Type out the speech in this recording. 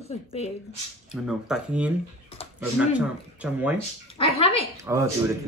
This is big. I know. Tajín. Or not chamoy. I have it. Oh, dude, it's